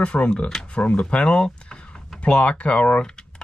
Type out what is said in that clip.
From the panel, plug our